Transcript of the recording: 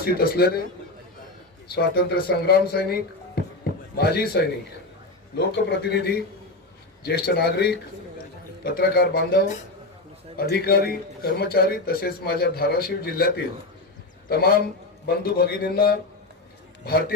उपस्थित असलेले स्वातंत्र्य संग्राम सैनिक, माजी सैनिक, लोकप्रतिनिधी, ज्येष्ठ नागरिक, पत्रकार बांधव, अधिकारी, कर्मचारी तसेच माझ्या धाराशिव जिल्ह्यातील तमाम बंधू भगिनींना भारतीय.